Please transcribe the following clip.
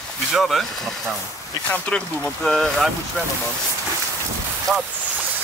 Bizar, hè? Ik ga hem terug doen, want hij moet zwemmen, man. Gaat.